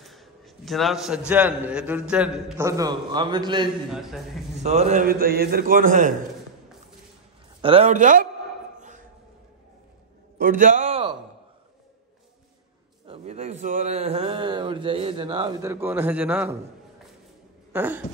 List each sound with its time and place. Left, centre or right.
0.0 s a sound: centre
1.3 s a man's voice: centre
3.9 s a man's voice: centre
4.6 s a man's voice: right
7.6 s a man's voice: centre
10.4 s a sound: right
13.0 s a man's voice: centre
17.7 s a man's voice: centre